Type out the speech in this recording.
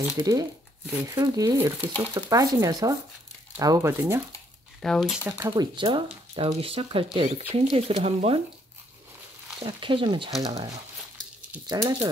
아이들이 이제 흙이 이렇게 쏙쏙 빠지면서 나오거든요. 나오기 시작하고 있죠. 나오기 시작할 때 이렇게 핀셋으로 한번 쫙 해주면 잘 나와요. 잘라줘요.